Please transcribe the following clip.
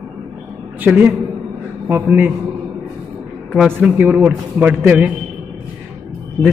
चलिए हम अपने क्लासरूम की ओर बढ़ते हुए।